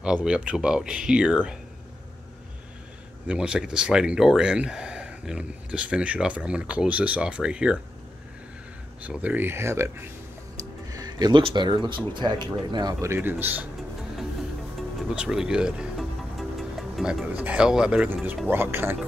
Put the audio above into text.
All the way up to about here. And then once I get the sliding door in, then just finish it off, and I'm going to close this off right here. So there you have it. It looks better. It looks a little tacky right now, but it looks really good. It might be a hell of a lot better than just raw concrete.